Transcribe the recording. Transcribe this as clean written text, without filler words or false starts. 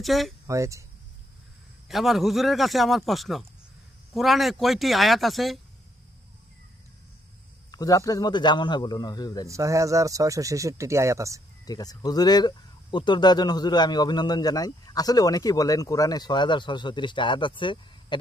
হয়েছে। এবার হুজুরের কাছে আমার প্রশ্ন, কোরআনে কয়টি আয়াত আছে? হুজুর আপনার মধ্যে যেমন হয় বলুন, অসুবিধা নেই। 6666টি আয়াত আছে। ঠিক আছে, হুজুরের উত্তর দেওয়ার জন্য হুজুর আমি অভিনন্দন জানাই। আসলে অনেকেই বলেন কোরআনে 6636টা আয়াত আছে।